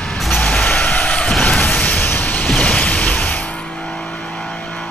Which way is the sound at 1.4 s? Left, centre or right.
Left.